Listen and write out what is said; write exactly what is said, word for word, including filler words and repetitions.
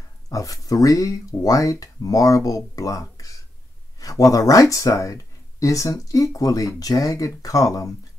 of three white marble blocks, while the right side is an equally jagged column.